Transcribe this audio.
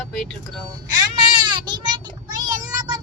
போயிட்டு இருக்கிறோம். ஆமா, டிமார்ட்டுக்கு போய் எல்லா.